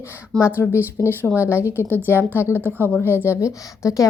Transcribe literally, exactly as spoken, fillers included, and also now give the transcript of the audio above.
মাত্র বিশ মিনিট সময় লাগে, কিন্তু জ্যাম থাকলে তো খবর হয়ে যাবে। তো।